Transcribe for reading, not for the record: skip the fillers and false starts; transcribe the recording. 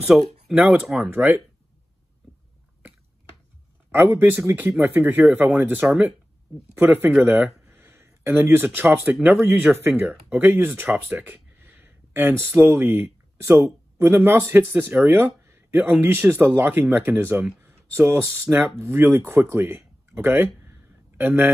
So now it's armed, right? I would basically keep my finger here if I want to disarm it, put a finger there, and then use a chopstick. Never use your finger, okay? Use a chopstick. And slowly, so when the mouse hits this area, it unleashes the locking mechanism. So it'll snap really quickly, okay? And then